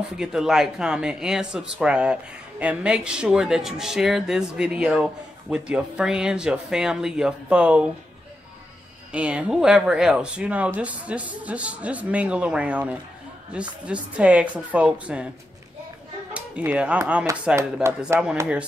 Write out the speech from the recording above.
Forget to like, comment, and subscribe. And make sure that you share this video with your friends, your family, your foe, and whoever else. You know, just mingle around and just tag some folks. And yeah, I'm excited about this. I want to hear.